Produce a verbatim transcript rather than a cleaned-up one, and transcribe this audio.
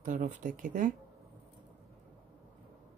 الطرف ده كده.